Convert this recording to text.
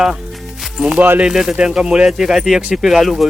मुंबई आलेले तर त्यांका मुळ्याची काय ती एक शिपी घालू.